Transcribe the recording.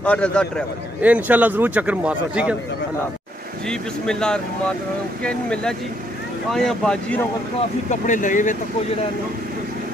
الرضا ٹریول۔ انشاءاللہ ضرور چکر مارساں، ٹھیک ہے۔ اللہ حافظ۔ جی، بسم اللہ الرحمن الرحیم۔ کین میلہ جی آئے آں، باجی ہوراں کول کافی کپڑے لگے ہوئے، تکو جیڑا ہے نا۔